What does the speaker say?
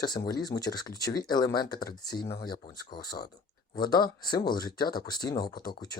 Символізму через ключові елементи традиційного японського саду. Вода – символ життя та постійного потоку часу.